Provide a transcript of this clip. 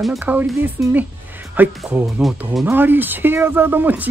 の香りですね。はい、この隣シェアザードも。